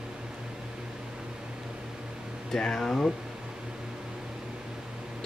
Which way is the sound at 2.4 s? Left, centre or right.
Centre.